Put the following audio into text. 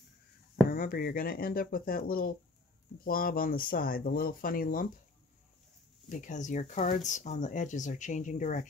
Now remember, you're going to end up with that little blob on the side, the little funny lump, because your cards on the edges are changing direction.